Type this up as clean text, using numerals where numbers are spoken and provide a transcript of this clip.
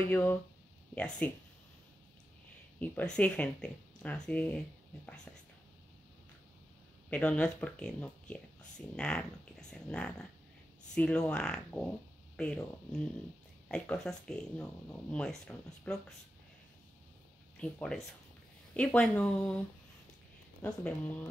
Y así. Y pues sí, gente, así me pasa esto. Pero no es porque no quiera cocinar, no quiera hacer nada. Sí lo hago, pero hay cosas que no muestro en los vlogs. Y por eso. Y bueno, nos vemos.